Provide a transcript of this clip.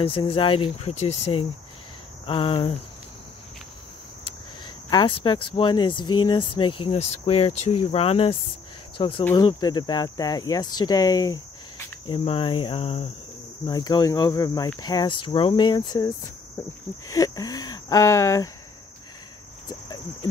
Anxiety producing aspects. One is Venus making a square to Uranus. Talked a little bit about that yesterday in my going over my past romances.